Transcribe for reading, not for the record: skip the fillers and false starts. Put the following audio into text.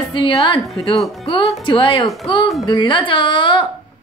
으면 구독 꾹, 좋아요 꾹 눌러줘.